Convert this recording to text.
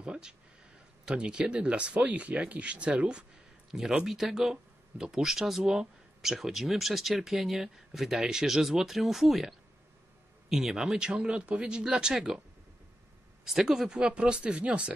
To niekiedy dla swoich jakichś celów nie robi tego, dopuszcza zło, przechodzimy przez cierpienie, wydaje się, że zło triumfuje. I nie mamy ciągle odpowiedzi dlaczego. Z tego wypływa prosty wniosek.